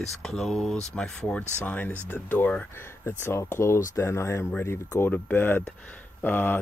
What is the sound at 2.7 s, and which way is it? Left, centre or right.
Speech, left.